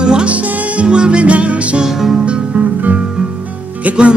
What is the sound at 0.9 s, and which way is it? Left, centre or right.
Music, right.